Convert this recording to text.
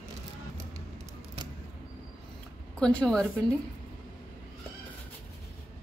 కొంచెం వరిపిండి.